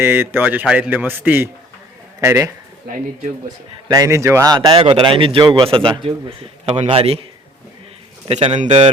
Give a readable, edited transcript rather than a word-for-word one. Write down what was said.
तेव्हाच्या शाळेतले मस्ती काय रे? लाईनीत जोक बस. लाईनीत जोक, हा तयाक होता लाईनीत जोक बसायचा. जोक बस. आपण भारी. त्याच्यानंतर.